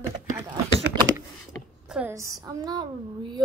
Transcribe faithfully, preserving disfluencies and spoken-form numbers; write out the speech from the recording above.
I got chicken, 'cause I'm not real.